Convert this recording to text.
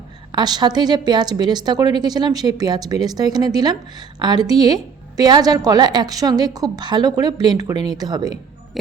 আর সাথে যে পেঁয়াজ বেরেস্তা করে রেখেছিলাম সেই পেঁয়াজ বেরেস্তা এখানে দিলাম। আর দিয়ে পেঁয়াজ আর কলা একসঙ্গে খুব ভালো করে ব্লেন্ড করে নিতে হবে।